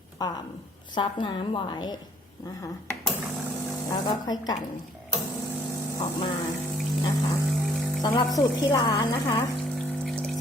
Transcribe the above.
ซับน้ำไว้นะคะ แล้วก็ค่อยกลั่น ออกมานะคะ สำหรับสูตรที่ร้านนะคะ